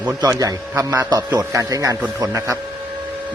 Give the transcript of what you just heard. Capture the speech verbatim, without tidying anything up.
วงจรใหญ่ทำมาตอบโจทย์การใช้งานทนๆนะครับ